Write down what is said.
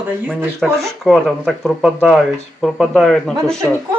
Мені їх так шкода, вони так пропадають, пропадають на кошах. Ніколи.